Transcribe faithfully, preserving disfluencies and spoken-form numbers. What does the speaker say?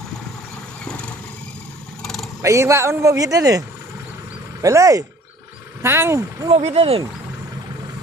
ไปอีกวะมันบ่วิดเด้อนี่ ไปเลย ห่างมันบ่วิดเด้อนี่